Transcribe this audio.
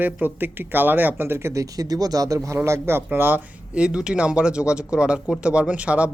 প্রত্যেকটি কালারে আপনাদেরকে দেখিয়ে দিব। যাদের ভালো লাগবে আপনারা এই দুটি নাম্বারে যোগাযোগ করে অর্ডার করতে পারবেন। সারা।